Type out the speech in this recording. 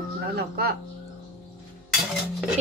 แล้วเราก็